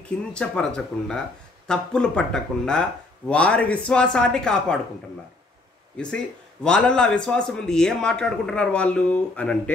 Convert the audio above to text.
కించపరచకుండా, తప్పులు పట్టకుండా వారి విశ్వాసాన్ని కాపాడుకుంటున్నారు. You see, వాళ్ళల్లో ఆ విశ్వాసం ఉంది. ఏం మాట్లాడుకుంటున్నారు వాళ్ళు అని అంటే,